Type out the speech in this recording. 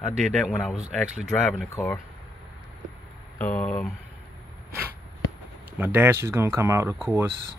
I did that when I was actually driving the car. My dash is gonna come out, of course.